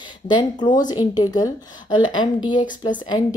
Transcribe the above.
Then close integral m dx plus n.